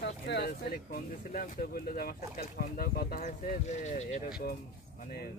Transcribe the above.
ছেলে ফোন দিছিলাম, তো বললো যে আমার সাথে কাল সন্ধ্যাও কথা হয়েছে যে এরকম মানে।